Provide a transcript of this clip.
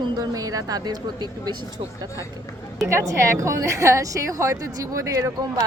সুন্দর মেয়েরা, তাদের প্রতি একটু বেশি ঝোঁকটা থাকে। ঠিক আছে, এখন সে হয়তো জীবনে এরকম।